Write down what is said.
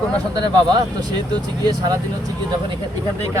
কন্যা সন্তানের বাবা, তো সেহেতু হচ্ছে গিয়ে সারাদিন হচ্ছে গিয়ে যখন এখান থেকে।